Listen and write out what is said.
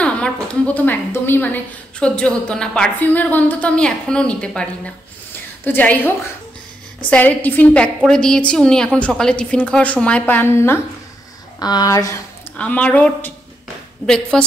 আমার প্রথম প্রথম একদমই মানে সহ্য হতো না, পারফিউমের গন্ধ তো আমি এখনও নিতে পারি না। তো যাই হোক, স্যারের টিফিন প্যাক করে দিয়েছি, উনি এখন সকালে টিফিন খাওয়ার সময় পান না। আর আমারও ব্রেকফাস্ট।